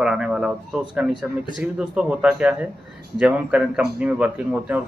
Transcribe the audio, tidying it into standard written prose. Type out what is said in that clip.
आने वाला होता है। तो उस कंडीशन में बेसिकली दोस्तों होता क्या है, जब हम करंट कंपनी में वर्किंग होते हैं और